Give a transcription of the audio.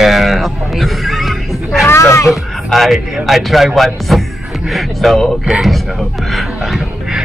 So I try once. So okay, so.